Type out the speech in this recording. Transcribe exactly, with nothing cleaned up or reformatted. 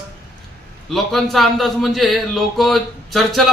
लोकांचा अंदाज म्हणजे लोक चर्चेला.